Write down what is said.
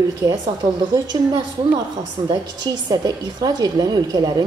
Ölkəyə satıldığı üçün məhsulun arxasında kiçik hissədə ixrac edilən ölkələrin.